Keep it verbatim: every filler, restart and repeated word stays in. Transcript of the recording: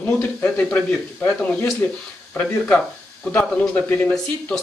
Внутрь этой пробирки. Поэтому если пробирка куда-то нужно переносить, то